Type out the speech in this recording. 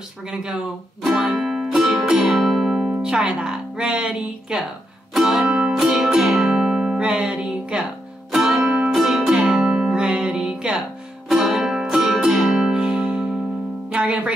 We're gonna go 1, 2, and. Try that. Ready, go. 1, 2, and. Ready, go. 1, 2, and. Ready, go. 1, 2, and. Now we're gonna break.